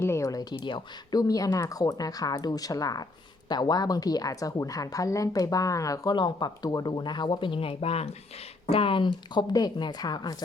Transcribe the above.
เลวเลยทีเดียว ดูมีอนาคตนะคะ ดูฉลาด แต่ว่าบางทีอาจจะหุนหันพลันแล่นไปบ้าง แล้วก็ลองปรับตัวดูนะคะ ว่าเป็นยังไงบ้าง การคบเด็กนะคะอาจจะ